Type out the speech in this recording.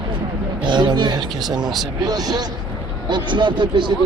Ya Rabbi herkese nasip et. Burası Okçular Tepesi'dir.